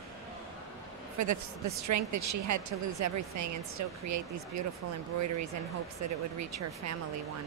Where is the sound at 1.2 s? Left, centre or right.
Right.